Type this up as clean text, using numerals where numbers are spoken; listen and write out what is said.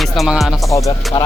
Ng mga ano sa cover para.